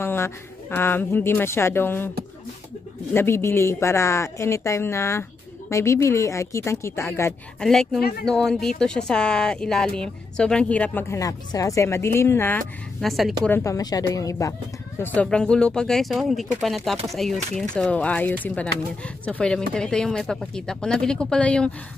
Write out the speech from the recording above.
Mga hindi masyadong nabibili para anytime na may bibili ay kitang-kita agad. Unlike noon dito siya sa ilalim, sobrang hirap maghanap kasi madilim na, nasa likuran pa masyado yung iba. So sobrang gulo pa guys, oh, hindi ko pa natapos ayusin. So ayusin pa namin yan. So for the meantime, ito yung may papakita ko. Nabili ko pala yung